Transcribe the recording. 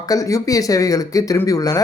மக்கள் யூபிஐ சேவைகளுக்கு திரும்பியுள்ளனர்.